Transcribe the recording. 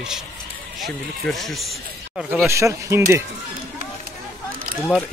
Şimdilik görüşürüz. Arkadaşlar hindi. Bunlar.